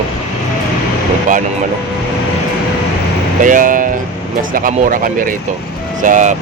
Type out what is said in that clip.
Ng panang manok. Kaya mas nakamura kami rito sa.